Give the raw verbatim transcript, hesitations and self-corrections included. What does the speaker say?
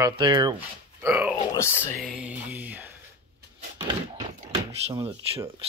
Right there. Oh, let's see. There's some of the chucks.